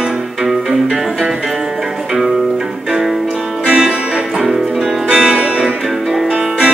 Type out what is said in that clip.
(no speech)